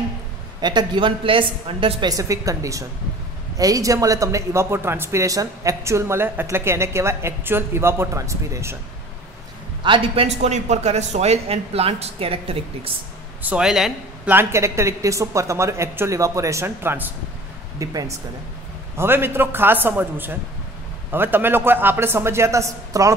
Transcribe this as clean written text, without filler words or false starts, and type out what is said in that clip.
At a given place under specific condition. એ જે મળે તમને ઇવાપો ટ્રાન્સપિરેશન એકચ્યુઅલ મળે, એટલે કે એને કહેવાય એકચ્યુઅલ ઇવાપો ટ્રાન્સપિરેશન. આ ડિપેન્ડ્સ કોની ઉપર કરે? Soil and plant characteristics. Soil and plant characteristics ઉપર તમારું actual evaporation depends કરે. હવે મિત્રો, ખાસ સમજવું છે. હવે તમે લોકો આપણે સમજ્યા હતા ત્રણ.